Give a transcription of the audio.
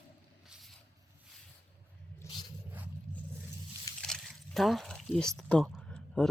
Ta jest to.